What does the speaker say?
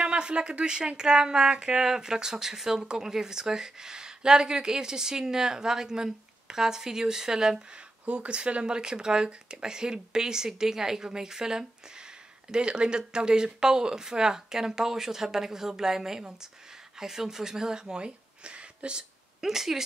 Ga maar even lekker douchen en klaarmaken. Voordat ik straks ga filmen, kom ik nog even terug. Laat ik jullie ook eventjes zien waar ik mijn praatvideo's film. Hoe ik het film, wat ik gebruik. Ik heb echt hele basic dingen eigenlijk waarmee ik film. Alleen dat ik nou deze Canon PowerShot heb, ben ik wel heel blij mee. Want hij filmt volgens mij heel erg mooi. Dus ik zie jullie.